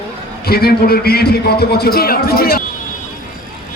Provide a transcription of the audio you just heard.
খিদিরপুরের BFA গত বছর।